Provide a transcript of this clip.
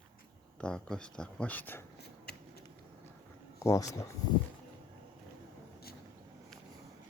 Так, ось так, бачите. Класно.